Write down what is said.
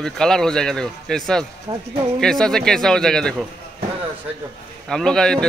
अभी कलर हो जाएगा, देखो कैसा कैसा से कैसा हो जाएगा। देखो हम लोग का।